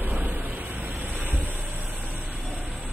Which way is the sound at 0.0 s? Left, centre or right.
Right.